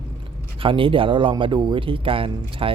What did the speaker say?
คราวนี้เดี๋ยวเราลองมาดูวิธีการใช้